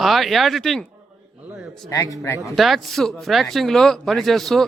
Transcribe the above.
Editing tax ఫ్రాక్షింగ్లో పనిచేస్తూ.